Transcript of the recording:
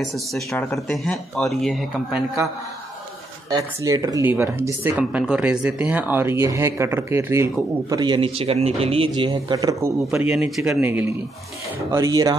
से स्टार्ट करते हैं। और ये है कंबाइन का एक्सीलेटर लीवर, जिससे कंबाइन को रेस देते हैं। और ये है कटर के रील को ऊपर या नीचे करने के लिए, ये है कटर को ऊपर या नीचे करने के लिए। और ये रहा।